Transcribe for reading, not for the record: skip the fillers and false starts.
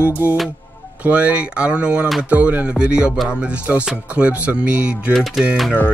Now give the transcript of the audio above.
Google Play. I don't know when I'm gonna throw it in the video, but I'm gonna just throw some clips of me drifting or,